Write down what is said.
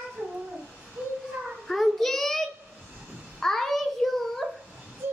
Hungry? Are you?